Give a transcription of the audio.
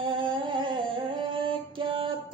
क्या।